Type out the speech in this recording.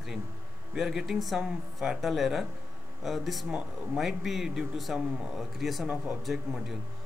Screen. We are getting some fatal error. This might be due to some creation of object module.